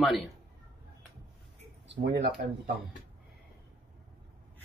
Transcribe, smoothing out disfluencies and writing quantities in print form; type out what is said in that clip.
8. Semuanya 8 butang.